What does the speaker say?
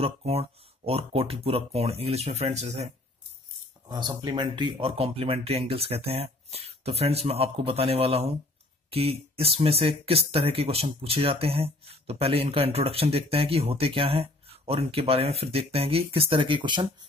पूरक कोण और कोटिपूरक कोण, इंग्लिश में फ्रेंड्स इसे सप्लीमेंट्री और कॉम्प्लीमेंट्री एंगल्स कहते हैं। तो फ्रेंड्स मैं आपको बताने वाला हूं कि इसमें से किस तरह के क्वेश्चन पूछे जाते हैं। तो पहले इनका इंट्रोडक्शन देखते हैं कि होते क्या हैं और इनके बारे में फिर देखते हैं कि किस तरह के क्वेश्चन।